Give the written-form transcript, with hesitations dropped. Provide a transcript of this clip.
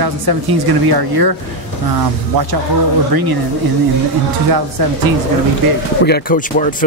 2017 is going to be our year. Watch out for what we're bringing in 2017 is going to be big. We got Coach Bardfield.